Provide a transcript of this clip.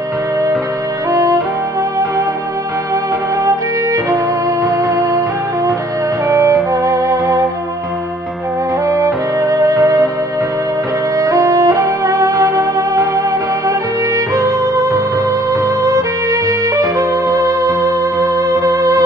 (no speech)